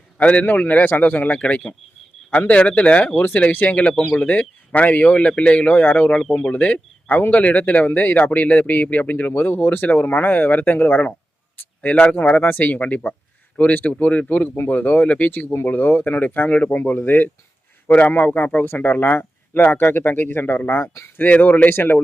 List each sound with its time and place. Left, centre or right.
0.2 s a man's voice: left
21.2 s a man's voice: left
21.7 s speech: left